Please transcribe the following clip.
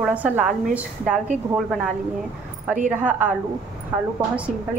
थोड़ा सा लाल मिर्च डाल के घोल बना लिए हैं। और ये रहा आलू। आलू बहुत सिंपल।